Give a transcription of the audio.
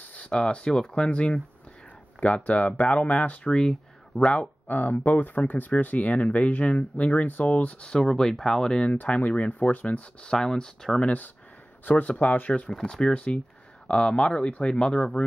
Seal of Cleansing. Got Battle Mastery, Route, both from Conspiracy and Invasion, Lingering Souls, Silverblade Paladin, Timely Reinforcements, Silence, Terminus, Swords to Plowshares from Conspiracy, moderately played Mother of